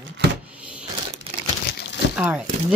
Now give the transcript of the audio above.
All right.